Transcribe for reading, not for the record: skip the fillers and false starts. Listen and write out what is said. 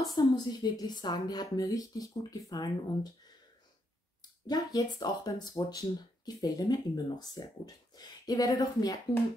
Muss ich wirklich sagen, der hat mir richtig gut gefallen und ja, jetzt auch beim Swatchen gefällt er mir immer noch sehr gut. Ihr werdet auch merken,